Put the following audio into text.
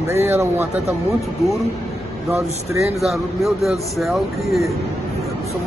Era um atleta muito duro, na hora dos treinos, meu Deus do céu, que só